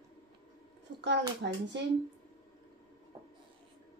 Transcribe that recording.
숟가락에 관심?